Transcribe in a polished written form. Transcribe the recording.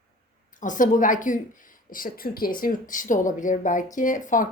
Aslında bu belki işte Türkiye ise yurt dışı da olabilir belki. Farklı.